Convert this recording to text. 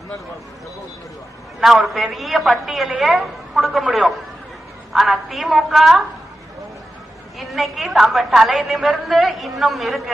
நான் ஒரு பெரிய பட்டியலையே கொடுக்க முடியும். ஆனா திமுக இன்னைக்கு தலை நிமிர்ந்து இன்னும் இருக்கு.